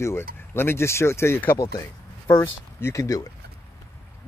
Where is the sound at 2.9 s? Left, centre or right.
Left.